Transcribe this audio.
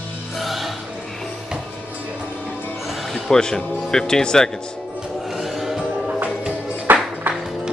Keep pushing. 15 seconds.